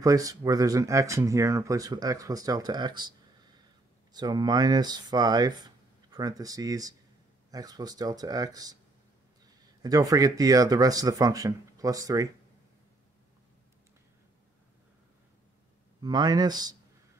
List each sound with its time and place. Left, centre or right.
0.0 s speech: centre
9.8 s speech: centre
16.0 s speech: centre